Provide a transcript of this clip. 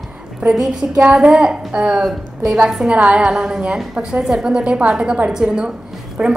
പ്രതീക്ഷിക്കാതെ play back singer ആയ ആളാണ് ഞാൻ. പക്ഷേ ചെറുപ്പം തൊട്ടേ പാട്ടൊക്കെ പഠിച്ചിരുന്നു. ഇപ്പോഴും.